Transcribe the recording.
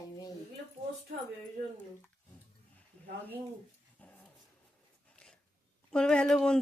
এগুলো পোস্ট হবে, ওই জন্য ভ্লগিং। বলবে হ্যালো বন্ধু।